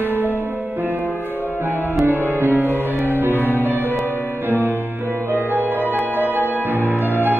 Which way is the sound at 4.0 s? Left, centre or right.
Left.